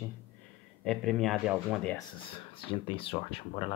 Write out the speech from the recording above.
é premiado em alguma dessas. Se a gente tem sorte. Bora lá.